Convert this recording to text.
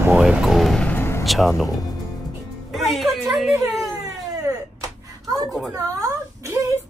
萌子チャンネル。萌子チャンネル。本日のゲス